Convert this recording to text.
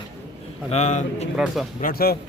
Brar Sahib. Brar Sahib.